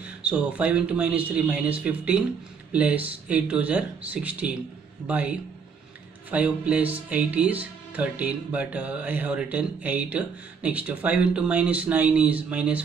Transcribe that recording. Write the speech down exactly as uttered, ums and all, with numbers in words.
So five into minus three minus fifteen plus eight twos are sixteen by five plus eight is thirteen, but uh, I have written eight. Next five into minus nine is minus.